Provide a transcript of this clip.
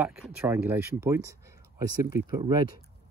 Black triangulation point, I simply put red